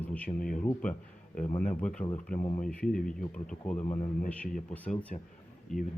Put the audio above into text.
Злочинної групи. Мене викрали в прямому ефірі, відеопротоколи в мене нижче є по ссылці. І